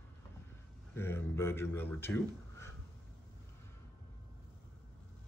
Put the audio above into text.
And bedroom number 2.